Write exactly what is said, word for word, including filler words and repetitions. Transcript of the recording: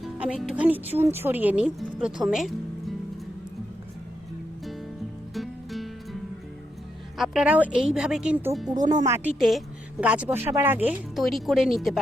আমি একটুখানি চুন ছড়িয়ে নিই প্রথমে। আপনারাও এইভাবে কিন্তু পুরনো মাটিতে গাছ বসাবার আগে তৈরি করে নিতে পারেন।